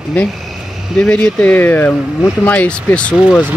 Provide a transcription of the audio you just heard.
Né? Deveria ter muito mais pessoas.